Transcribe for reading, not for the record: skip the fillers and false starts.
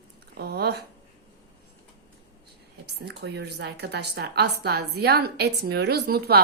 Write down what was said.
Oh. Hepsini koyuyoruz arkadaşlar. Asla ziyan etmiyoruz. Mutfağa.